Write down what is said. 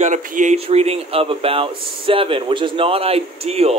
Got a pH reading of about 7, which is not ideal.